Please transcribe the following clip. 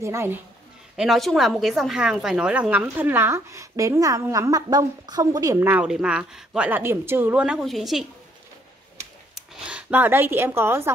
Thế này này. Đấy, nói chung là một cái dòng hàng phải nói là ngắm thân lá đến ngắm mặt bông, không có điểm nào để mà gọi là điểm trừ luôn á cô chú anh chị. Và ở đây thì em có dòng.